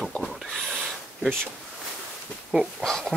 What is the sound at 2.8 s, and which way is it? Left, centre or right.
Speech, centre.